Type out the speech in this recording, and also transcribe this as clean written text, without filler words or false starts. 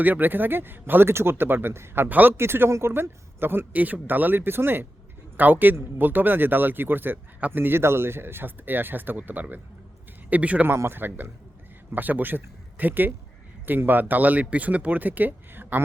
আরব রেখে থাকে, ভালো কিছু করতে পারবেন। আর ভালো কিছু যখন করবেন তখন এইসব দালালির পিছনে কাউকে বলতে হবে না যে দালাল কী করছে, আপনি নিজে দালালের শাস্তা করতে পারবেন। এই বিষয়টা মাথায় রাখবেন। বাসায় বসে থেকে কিংবা দালালির পিছনে পড়ে থেকে।